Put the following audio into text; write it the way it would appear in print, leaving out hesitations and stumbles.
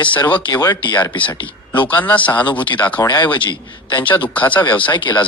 सर्व केवळ TRPसाठी. लोकांना सहानुभूती दाखवण्याऐवजी त्यांच्या दुःखाचा व्यवसाय केला.